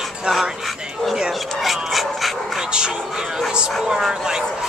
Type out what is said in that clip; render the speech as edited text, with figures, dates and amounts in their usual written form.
or anything. Yeah. But she, you know, it's more like.